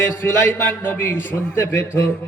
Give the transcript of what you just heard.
সুলাইমান নবী শুনতে পেত।